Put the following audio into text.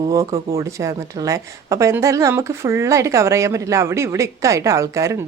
ഒക്കെ കൂടി ചേർന്നിട്ടുള്ളത്. അപ്പോൾ എന്തായാലും നമുക്ക് ഫുള്ളായിട്ട് കവർ ചെയ്യാൻ പറ്റില്ല, അവിടെ ഇവിടെയൊക്കെ ആയിട്ട് ആൾക്കാരുണ്ട്.